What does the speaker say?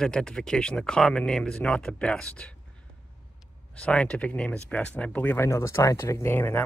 Identification, the common name is not the best. The scientific name is best, and I believe I know the scientific name, and that